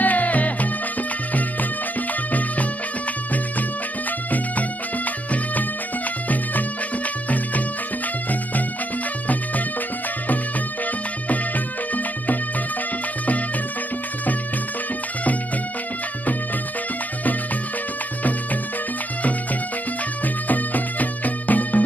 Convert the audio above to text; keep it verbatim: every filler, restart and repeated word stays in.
(no speech)